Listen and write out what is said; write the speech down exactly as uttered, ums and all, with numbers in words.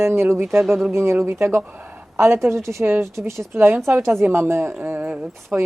Nie lubi tego, drugi nie lubi tego, ale te rzeczy się rzeczywiście sprzedają. Cały czas je mamy w swoim.